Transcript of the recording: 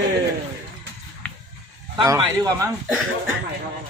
ตั้งใหม่ดีกว่ามั้ง